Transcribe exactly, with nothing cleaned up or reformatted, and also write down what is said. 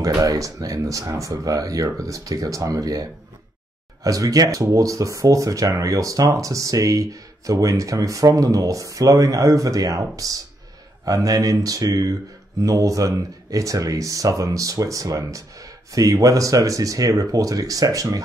Days in the, in the south of uh, Europe at this particular time of year. As we get towards the fourth of January, you'll start to see the wind coming from the north, flowing over the Alps and then into northern Italy, southern Switzerland. The weather services here reported exceptionally